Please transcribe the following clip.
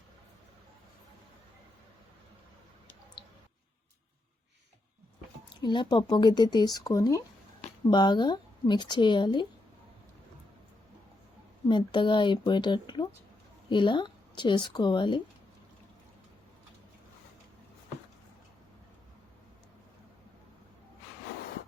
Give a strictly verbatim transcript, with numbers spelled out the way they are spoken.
ఇలా పప్పు గిత్తి తీసుకొని బాగా మిక్స్ చేయాలి. మెత్తగా అయిపోయేటట్లు ఇలా చేసుకోవాలి.